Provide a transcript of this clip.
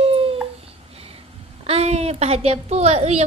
Ai, pab hais tias puj wb yuav.